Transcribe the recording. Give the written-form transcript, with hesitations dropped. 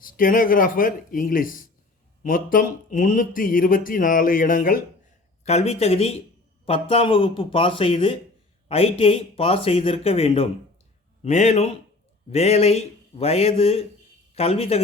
Stenographer English மொத்தம் 324 இடங்கள். கல்வித் தகுதி 10ஆம் வகுப்பு பாஸ் செய்து ஐடிஐ பாஸ் செய்திருக்க வேண்டும். மேலும் வேலை, வயது, கல்வி தகுதி.